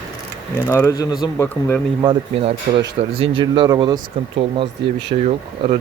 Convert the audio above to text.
Yani aracınızın bakımlarını ihmal etmeyin arkadaşlar. Zincirli arabada sıkıntı olmaz diye bir şey yok.